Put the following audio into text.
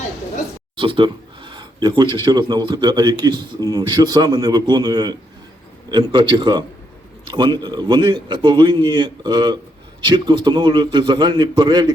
Сестер, я хочу ще раз наголосити, а які, ну, що саме не виконує МКЧХ. Вони повинні чітко встановлювати загальний перелік.